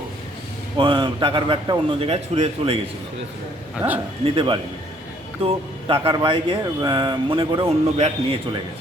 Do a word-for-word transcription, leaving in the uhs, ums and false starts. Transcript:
আহ, টাকার ব্যাগটা অন্য জায়গায় ছুঁড়ে চলে গেছিলো। হ্যাঁ, নিতে পারিনি তো টাকার বাইকে মনে করে অন্য ব্যাগ নিয়ে চলে গেছে।